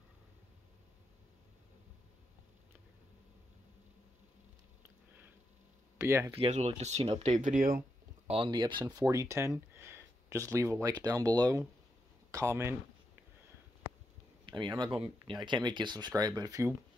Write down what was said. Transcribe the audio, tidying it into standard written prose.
But yeah, if you guys would like to see an update video on the Epson 4010, just leave a like down below, comment. I mean, I'm not going, you know, I can't make you subscribe, but if you